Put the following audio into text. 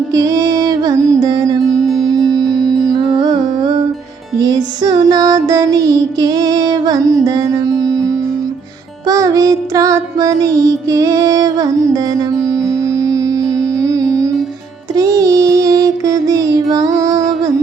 నీకే వందనం. ఓ యేసునాథ నీకే వందనం, పవిత్రాత్మ నీకే వందనం, త్రియేక దేవా.